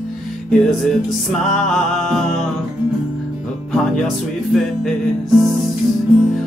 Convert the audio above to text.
Is it the smile upon your sweet face?